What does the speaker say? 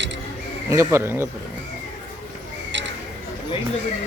இங்கே பாரு, இங்கே பாரு.